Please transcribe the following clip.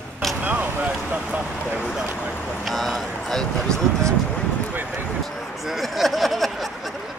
No, but I stopped talking to I was a little disappointed.